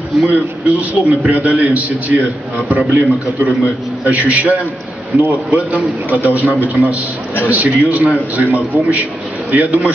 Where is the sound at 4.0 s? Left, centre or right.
Right.